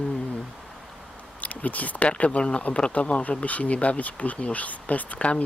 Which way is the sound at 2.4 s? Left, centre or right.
Left.